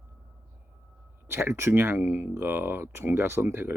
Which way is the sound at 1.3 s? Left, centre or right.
Right.